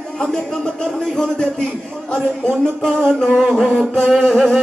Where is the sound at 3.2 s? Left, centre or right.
Centre.